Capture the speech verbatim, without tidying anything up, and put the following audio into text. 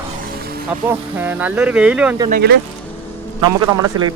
അപ്പോൾ നല്ലൊരു വെയിൽ വന്നിട്ടുണ്ടെങ്കിൽ നമുക്ക് നമ്മുടെ സ്ലീപ്പ്.